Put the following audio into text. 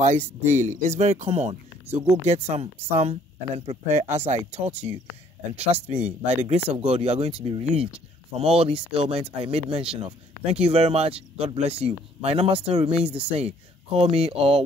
Twice daily. It's very common. So go get some and then prepare as I taught you. And trust me, by the grace of God, you are going to be relieved from all these ailments I made mention of. Thank you very much. God bless you. My number still remains the same. Call me or